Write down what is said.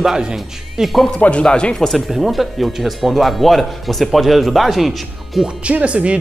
Ajudar a gente. E como você pode ajudar a gente? Você me pergunta e eu te respondo agora. Você pode ajudar a gente curtindo esse vídeo.